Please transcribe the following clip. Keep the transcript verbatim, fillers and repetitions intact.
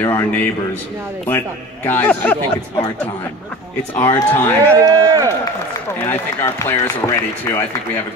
They're our neighbors. But guys, I think it's our time. It's our time. And I think our players are ready too. I think we have a